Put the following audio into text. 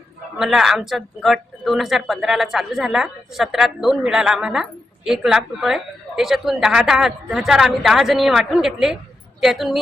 मला आमचा गट 2015ला चालू झाला. 17त लोन मिळाला आम्हाला 1 लाख रुपये. त्याच्यातून 10-10 हजार आम्ही 10 जणी वाटून घेतले. त्यातून मी.